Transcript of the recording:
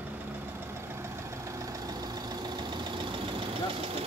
Γεια σας.